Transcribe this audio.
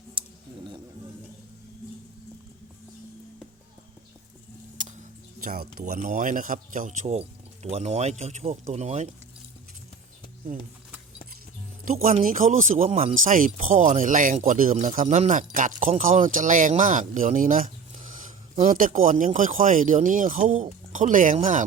เจ้าตัวน้อยนะครับ เจ้าโชคตัวน้อย เจ้าโชคตัวน้อย ทุกวันนี้เขารู้สึกว่าหมั่นไส้พ่อเนี่ยแรงกว่าเดิมนะครับ น้ำหนักกัดของเขาจะแรงมากเดี๋ยวนี้นะ แต่ก่อนยังค่อยๆ เดี๋ยวนี้เขาแรงมาก